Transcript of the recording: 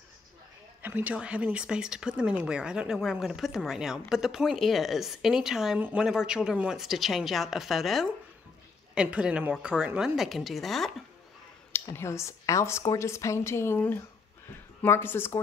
And we don't have any space to put them anywhere. I don't know where I'm going to put them right now. But the point is, anytime one of our children wants to change out a photo and put in a more current one, they can do that. And here's Alf's gorgeous painting, Marcus's gorgeous.